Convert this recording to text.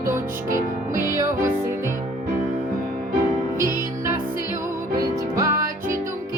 Дочки, ми його сини. Він нас любить, бачить думки.